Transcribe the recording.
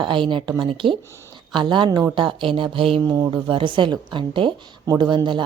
అయినట్టు మనకి. అలా 183 వరుసలు అంటే 300.